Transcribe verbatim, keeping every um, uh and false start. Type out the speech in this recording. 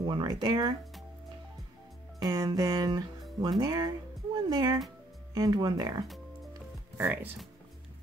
One right there, and then one there, one there, and one there. All right.